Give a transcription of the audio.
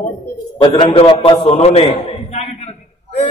Bajrang Bappa Sonawane.